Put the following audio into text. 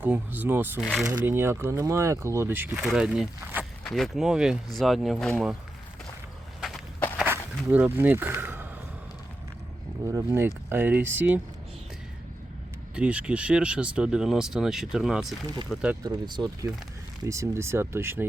Зносу взагалі ніякого немає, колодочки передні як нові, задня гума виробник IRC, трішки ширше, 190 на 14, ну, по протектору відсотків 80 точно.